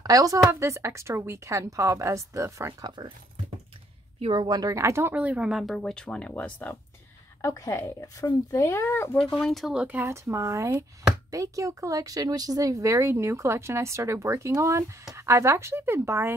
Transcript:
I also have this extra Weekend Pop as the front cover, if you were wondering. I don't really remember which one it was though. Okay, from there, we're going to look at my Bakeyo collection, which is a very new collection I started working on. I've actually been buying